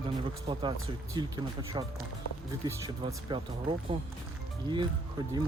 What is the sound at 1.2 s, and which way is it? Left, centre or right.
Speech, centre.